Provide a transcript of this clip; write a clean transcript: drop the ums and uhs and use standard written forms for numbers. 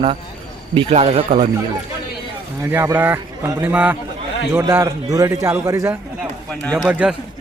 બીક લાગે છે કલરની એટલે. આજે આપણા કંપનીમાં જોરદાર ધૂળેટી ચાલુ કરી છે, જબરજસ્ત.